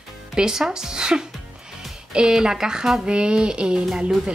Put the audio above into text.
Pesas. La caja de la luz de